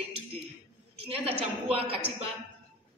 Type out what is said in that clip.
Today. Tunaweza chambua katiba.